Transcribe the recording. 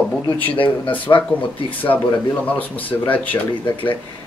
Budući da je na svakom od tih sabora bilo, malo smo se vraćali, dakle,